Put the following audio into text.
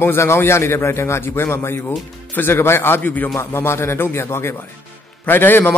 ပုံစံကောင်းရနေတဲ့ Brighton ကဒီပွဲမှာမန်ယူကို physical ပိုင်းအားပြုပြီးတော့မှမာမာထန်ထန်တုံ့ပြန်သွားခဲ့ပါတယ်။ Brighton ရဲ့မ